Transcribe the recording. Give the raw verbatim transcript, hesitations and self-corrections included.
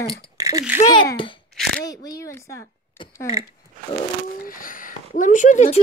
Rip. Wait, what are you doing? Stop. Huh. Let me show the two.